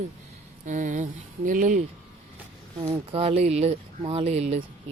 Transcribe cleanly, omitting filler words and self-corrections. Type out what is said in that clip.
நிழல் காலையில் மாலையில்.